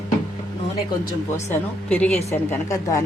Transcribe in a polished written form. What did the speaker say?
నూనె కొంచెం పోసాను, పెరిగేసాను కనుక దాన్ని.